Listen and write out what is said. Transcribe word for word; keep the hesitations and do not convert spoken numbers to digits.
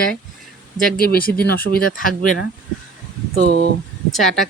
যাকগে বেশি দিন অসুবিধা থাকবে না। তো চাটা।